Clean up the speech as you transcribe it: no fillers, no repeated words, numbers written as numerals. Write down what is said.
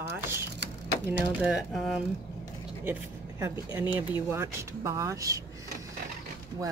Bosch. You know, the, if have any of you watched Bosch?